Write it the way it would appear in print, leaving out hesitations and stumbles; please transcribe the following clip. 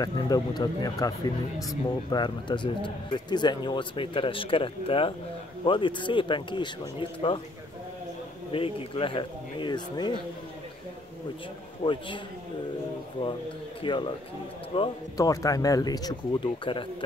Szeretném bemutatni a Caffini Small permetezőt. Egy 18 méteres kerettel van, itt szépen ki is van nyitva, végig lehet nézni, hogy hogy van kialakítva. Tartály mellé csukódó kerettel.